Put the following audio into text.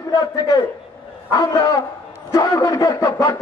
থেকে আমরা জনগণকে একটা বার্তা।